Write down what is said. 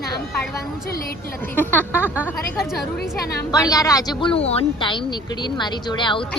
નામ પાડવાનું છે લેટ લતીફ. ખરેખર જરૂરી છે આ નામ. પણ યાર, આજે બોલ, હું ઓન ટાઈમ નીકળીને મારી જોડે આવું.